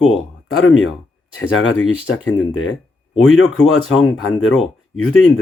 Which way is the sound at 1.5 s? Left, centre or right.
Left.